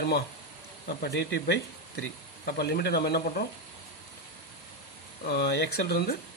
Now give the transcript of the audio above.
அப்போ dt by 3. அப்போ லிமிட்டை நம்ம என்ன பண்ணுறோம்? எக்ஸ்எல்லிருந்து.